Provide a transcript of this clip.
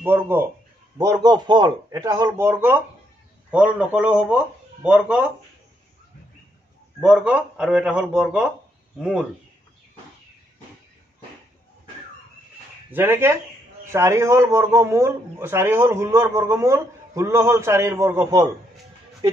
বৰ্গ, বৰ্গফল। এটা হ'ল বৰ্গ ফল নকলেও হ'ব, বৰ্গ বৰ্গ, আৰু এটা হ'ল বৰ্গ মূল। যেনেকে 4 হ'ল বৰ্গমূল, 4 হ'ল 16ৰ বৰ্গমূল, 16 হ'ল 4ৰ বৰ্গফল।